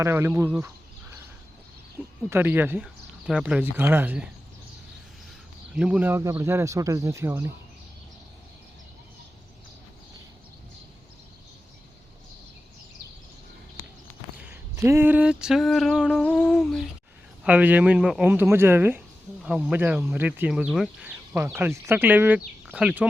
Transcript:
એવા લીંબુ ઉતારી ગયા છે, તો આપણે હજી ઘણા છે લીંબુના. વખતે આપણે જ્યારે શોર્ટેજ નથી આવવાની. તેરે ચરણો મેં આવી જમીનમાં ઓમ તો મજા આવે, હા, મજા આવે, રેતી એ બધું હોય, પણ ખાલી તકલીફ ખાલી.